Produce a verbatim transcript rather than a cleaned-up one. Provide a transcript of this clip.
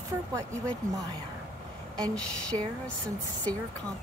For what you admire and share a sincere compliment.